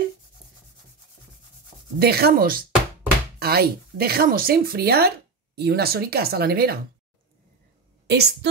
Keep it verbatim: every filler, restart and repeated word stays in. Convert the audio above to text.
Dejamos ahí, dejamos enfriar y unas horicas a la nevera. Esto.